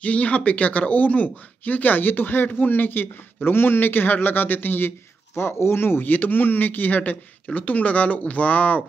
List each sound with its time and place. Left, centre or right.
0.0 s a man's voice: left